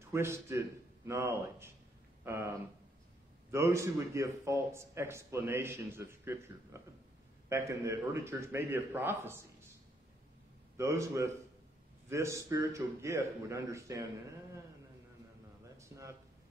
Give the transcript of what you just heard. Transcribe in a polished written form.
Twisted knowledge. Those who would give false explanations of Scripture. Back in the early church, maybe of prophecies. Those with this spiritual gift would understand, no, that's not.